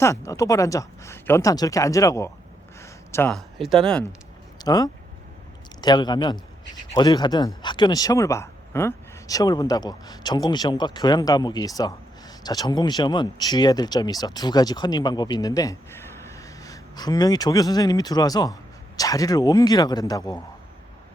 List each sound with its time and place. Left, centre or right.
0.0 s speech: centre
2.8 s a sound: centre
3.6 s speech: centre
4.6 s speech: centre